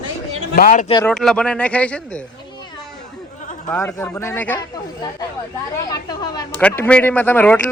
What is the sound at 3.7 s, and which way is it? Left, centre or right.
Speech, centre.